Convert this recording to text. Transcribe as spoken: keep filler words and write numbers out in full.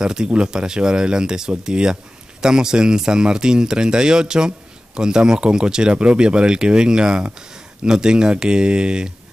Artículos para llevar adelante su actividad. Estamos en San Martín treinta y ocho, contamos con cochera propia para el que venga no tenga que